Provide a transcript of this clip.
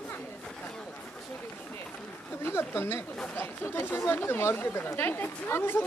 でもいいかったね。途中まででも歩けたから。あの先。